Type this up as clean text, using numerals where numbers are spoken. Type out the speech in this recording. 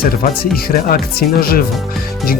Obserwację ich reakcji na żywo. Dzięki